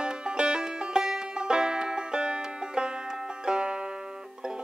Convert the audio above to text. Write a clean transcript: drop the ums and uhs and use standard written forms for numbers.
(no speech)